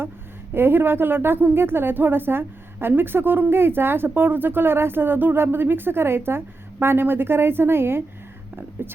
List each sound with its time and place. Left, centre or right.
0.5 s a woman's voice: right